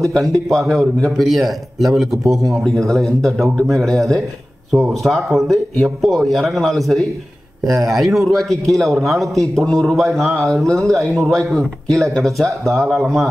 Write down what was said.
கண்டிப்பாக ஒரு மிகப்பெரிய லெவலுக்கு போகும் அப்படிங்கிறதுல எந்த டவுட்டுமே கிடையாது. ஸோ ஸ்டாக் வந்து எப்போ இறங்கினாலும் சரி, 500 ரூபாய்க்கு கீழே ஒரு 490 ரூபாய் இருந்து 500 ரூபாய்க்கு கீழே கிடைச்சா தாராளமாக.